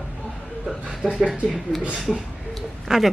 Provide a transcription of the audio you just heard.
แต่เจ็บอยู่ดี อ่ะเดี๋ยว